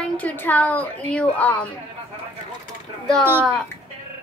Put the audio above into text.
To tell you the.